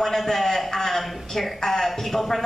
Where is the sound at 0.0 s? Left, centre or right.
Centre.